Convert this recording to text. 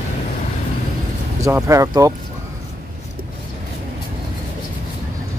It's all parked up.